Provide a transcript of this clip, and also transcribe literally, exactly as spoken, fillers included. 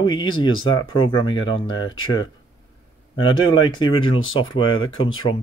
How easy is that, programming it on their chip? And I do like the original software that comes from